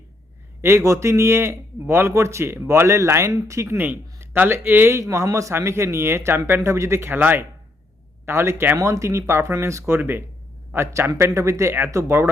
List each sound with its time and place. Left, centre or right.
0.6 s speech: right
3.8 s a man's voice: right
4.9 s speech: right